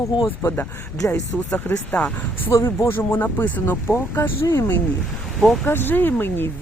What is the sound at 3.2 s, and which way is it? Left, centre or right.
Speech, left.